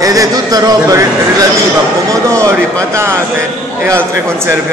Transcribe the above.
Ed è tutta roba relativa a pomodori, patate e altre conserve.